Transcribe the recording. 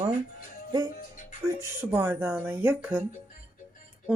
Ve 3 su bardağına yakın.